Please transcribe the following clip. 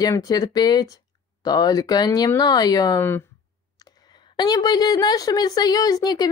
Терпеть, только не мною. Они были нашими союзниками.